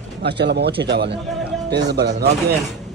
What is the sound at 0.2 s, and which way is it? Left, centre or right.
Speech, right.